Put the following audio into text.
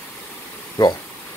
Ja.